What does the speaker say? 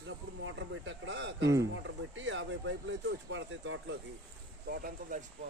చిన్నప్పుడు మోటార్ పెట్టి అక్కడ మోటార్ పెట్టి 50 పైపులు అయితే వచ్చి పడతాయి తోటలోకి. తోట అంతా తడిసిపోతుంది.